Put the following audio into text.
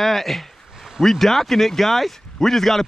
We docking it, guys. We just got to